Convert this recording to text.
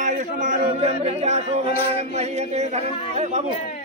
आयुष्मारोग्यं विद्या शोभमानं महीयते धनं। बाबू।